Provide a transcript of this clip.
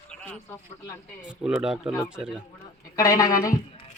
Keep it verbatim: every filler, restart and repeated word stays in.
KIMS hospital అంటే స్కూల్లో డాక్టర్లు వచ్చారు. కూడా ఎక్కడైనా కానీ.